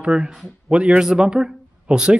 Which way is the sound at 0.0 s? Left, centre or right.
Centre.